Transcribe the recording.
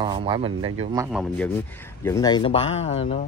Không phải mình đem vô mắt mà mình dựng dựng đây nó bá nó.